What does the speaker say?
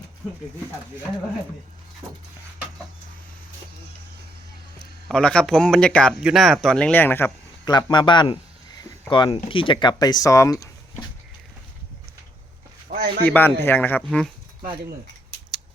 ก็คือขับอยู่ได้บ้านนี่ เอาละครับผมบรรยากาศอยู่หน้าตอนแรงๆนะครับ กลับมาบ้านก่อนที่จะกลับไปซ้อม ที่บ้านแพงนะครับหึ มาจังมือ